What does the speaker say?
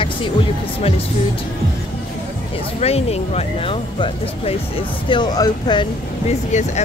Taxi, all you can smell is food. It's raining right now, but this place is still open, busy as ever.